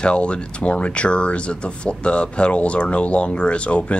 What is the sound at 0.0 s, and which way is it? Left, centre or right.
Speech, left.